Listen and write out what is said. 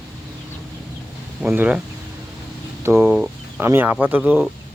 বন্ধুরা, তো আমি আপাতত।